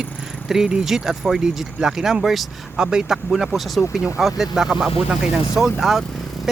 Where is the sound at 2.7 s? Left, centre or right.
Centre.